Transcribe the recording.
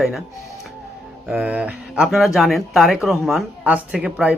না। আপনারা জানেন তারেক রহমান আজ থেকে প্রায়